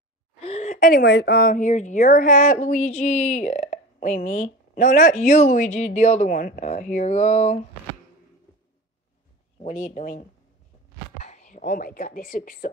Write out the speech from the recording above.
Anyways, here's your hat, Luigi. Wait, me? No, not you, Luigi. The other one. Here you go. What are you doing? Oh my god, this looks so